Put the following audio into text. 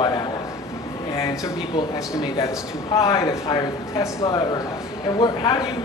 Hour. And some people estimate that's too high, that's higher than Tesla, how do you